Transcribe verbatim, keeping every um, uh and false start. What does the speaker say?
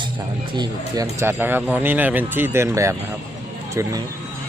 สถานที่เตรียมจัดแล้วครับตรงนี้น่าจะเป็นที่เดินแบบนะครับ จุดนี้